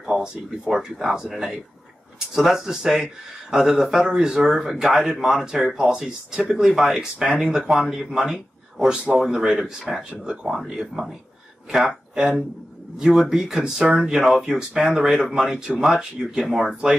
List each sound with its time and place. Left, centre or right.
0.0 s speech: centre
8.9 s speech: centre
9.9 s speech: centre
10.2 s speech: centre